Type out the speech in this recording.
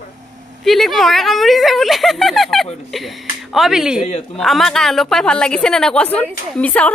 পিলিক মহে কামুৰিছে বোলে। অ পিলি, আমাক লগ পাই ভাল লাগিছে নে নাই কোৱাচোন? মিছা।